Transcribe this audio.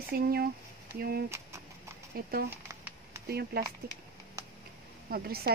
Nyo yung ito yung plastic. Mag-recycle.